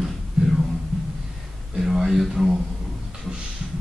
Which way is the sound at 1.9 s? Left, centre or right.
Centre.